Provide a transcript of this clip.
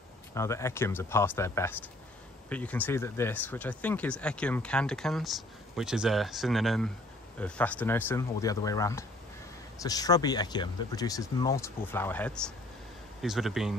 Now the Echiums are past their best, but you can see that this, which I think is Echium candicans, which is a synonym of Fascinosum, or the other way around. It's a shrubby Echium that produces multiple flower heads. These would have been